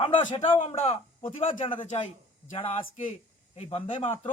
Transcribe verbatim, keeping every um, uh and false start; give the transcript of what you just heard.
আমরা সেটাও আমরা প্রতিবাদ জানাতে চাই, যারা আজকে এই বন্দে মাতরম।